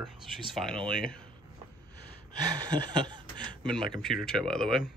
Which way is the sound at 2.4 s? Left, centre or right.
Centre.